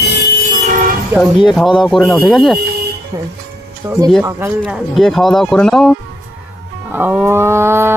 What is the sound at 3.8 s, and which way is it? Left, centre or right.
Speech, centre.